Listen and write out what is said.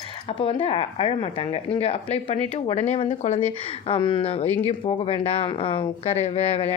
அப்போ வந்து அழ மாட்டாங்க. நீங்கள் அப்ளை பண்ணிவிட்டு உடனே வந்து குழந்தைய எங்கேயும் போக வேண்டாம், உட்கார.